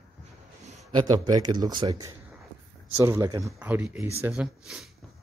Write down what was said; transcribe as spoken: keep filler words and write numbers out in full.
At the back, it looks like sort of like an Audi A seven.